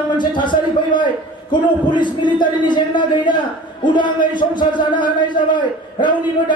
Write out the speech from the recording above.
मोनसे थासारि फैबाय, खुनु पुलिस मिलिटारिनि जेंना गैला, उदाङै संसार जानो हानाय जाबाय, रावनिबो।